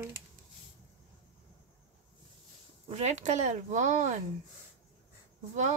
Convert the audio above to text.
Red color 1, 1.